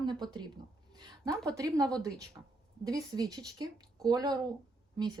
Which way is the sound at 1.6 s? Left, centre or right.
Centre.